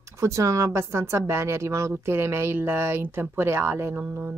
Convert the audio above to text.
Funzionano abbastanza bene, arrivano tutte le mail in tempo reale, non